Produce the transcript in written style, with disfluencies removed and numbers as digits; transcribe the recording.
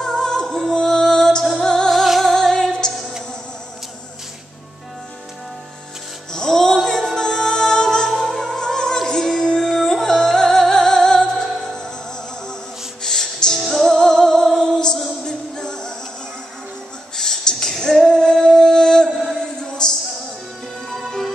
What I've done. Holy Father, you have come, chosen me now to carry your Son.